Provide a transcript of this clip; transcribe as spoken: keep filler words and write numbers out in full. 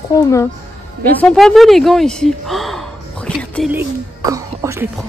Froid aux mains. Mais ils sont pas beaux les gants ici. Oh, regardez les gants. Oh, je les prends.